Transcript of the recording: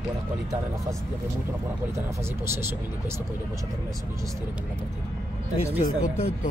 Buona qualità nella fase, abbiamo avuto una buona qualità nella fase di possesso, quindi questo poi dopo ci ha permesso di gestire bene la partita. Mister, contento?